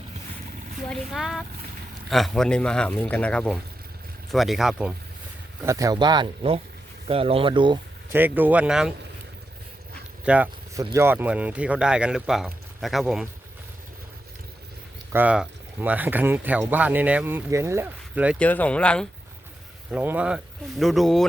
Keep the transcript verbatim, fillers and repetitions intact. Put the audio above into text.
สวัสดีครับ อ่ะวันนี้มาหามิมกันนะครับผม สวัสดีครับผม ก็แถวบ้านเนาะก็ลองมาดูเช็คดูว่าน้ำจะสุดยอดเหมือนที่เขาได้กันหรือเปล่านะครับผม ก็มากันแถวบ้านนี่แนะเย็นแล้ว เลยเจอสองลัง ลองมาดูดู